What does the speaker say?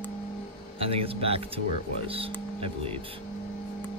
I think it's back to where it was, I believe.